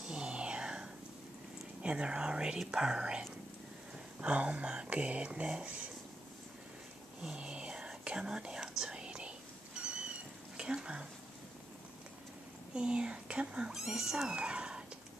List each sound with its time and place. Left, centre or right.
0.0 s whispering: centre
1.8 s speech: centre
4.2 s speech: right
7.3 s whispering: centre
9.8 s cat: centre
10.6 s speech: centre
12.7 s speech: centre
13.7 s speech: centre